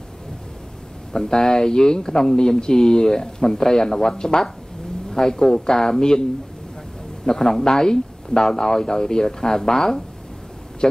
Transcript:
ប៉ុន្តែយើងក្នុងនាមជាមន្ត្រីអនុវត្តច្បាប់ហើយគោលការណ៍មាននៅក្នុងដៃផ្ដល់ឲ្យដោយរាជរដ្ឋាភិបាល។